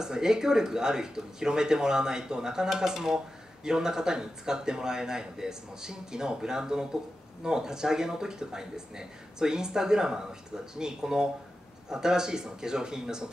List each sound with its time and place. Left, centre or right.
0.0 s speech: centre